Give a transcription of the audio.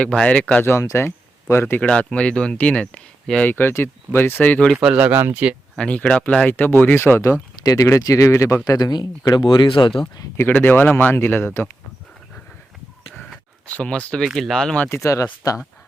एक बाहेर एक काजू आमचा आहे, परत इकडे आतमध्ये दोन तीन आहेत. या इकडची बरीच सारी थोडीफार जागा आमची आहे. आणि इकडे आपला इथं बोरीसा होतो, ते तिकडे चिरे विरे बघताय तुम्ही, इकडे बोरीसा होतो, इकडे देवाला मान दिला जातो. सो मस्तपैकी लाल मातीचा रस्ता.